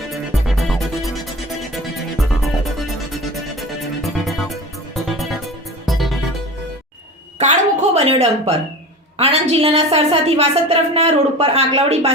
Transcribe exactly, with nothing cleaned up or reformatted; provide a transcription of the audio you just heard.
કાળમુખો બન્યો ડમ્પર. આણંદ જિલ્લાના સરસાથી વાસદ તરફના રોડ ઉપર આંકલાવડી પાસે.